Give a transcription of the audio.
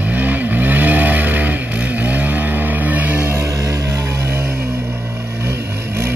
(no speech)